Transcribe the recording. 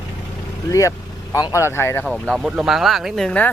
เรียบอองอรไทยนะครับผมเรามุดลงมาข้างล่างนิดนึงนะ